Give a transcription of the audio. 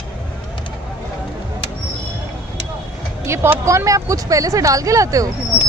ये पॉपकॉर्न में आप कुछ पहले से डाल के लाते हो?